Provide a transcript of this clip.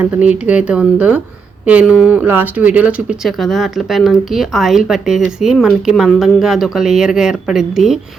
ఎంత నీట్గా అయితే ఉందో. నేను లాస్ట్ వీడియోలో చూపించా కదా, అట్ల పెనంకి ఆయిల్ పట్టేసేసి మనకి మందంగా అదొక లేయర్గా ఏర్పడిద్ది.